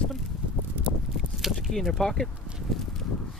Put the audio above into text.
Put your key in your pocket.